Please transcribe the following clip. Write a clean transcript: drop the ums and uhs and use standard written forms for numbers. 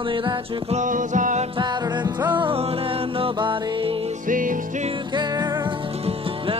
Me that your clothes are tattered and torn and nobody seems to care.